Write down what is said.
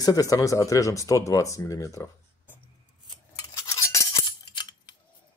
С этой стороны отрежем 120 миллиметров.